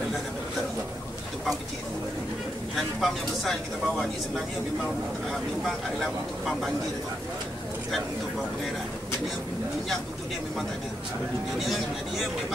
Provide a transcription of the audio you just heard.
Adalah daripada petani. Itu pam kecil tu. Dan pam yang besar yang kita bawa ni sebenarnya memang adalah untuk pam banjir tu, bukan untuk pam pengairan. Jadi minyak untuk dia memang tak ada. Jadi memang.